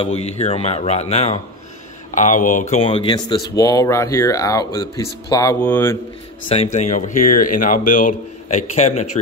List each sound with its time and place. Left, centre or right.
0.0 s speech: left; by 5.9 s centre
6.5 s speech: left